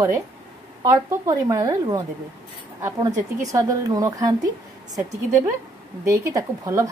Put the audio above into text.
ପରେ ଅଳ୍ପ ପରିମାଣରେ ଲୁଣ ଦେବେ। ଆପଣ ଯେତିକି ସ୍ୱାଦରେ ଲୁଣ ଖାଆନ୍ତି ସେତିକି ଦେବେ। ଦେଇକି ତାକୁ ଭଲ।